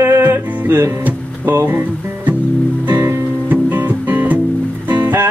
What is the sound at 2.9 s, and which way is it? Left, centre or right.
Music, right.